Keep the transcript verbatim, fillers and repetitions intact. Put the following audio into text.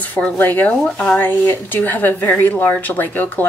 For Lego, I do have a very large Lego collection.